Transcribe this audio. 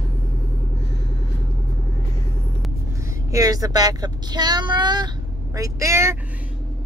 Here's the backup camera right there.